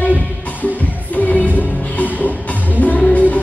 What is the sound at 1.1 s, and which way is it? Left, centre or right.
Music, left.